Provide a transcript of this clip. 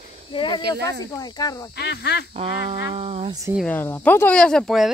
Le da fácil con el carro aquí. Ajá. Ah, sí, ¿verdad? Pero todavía se puede.